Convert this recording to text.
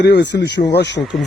Васильовичем Іващенком.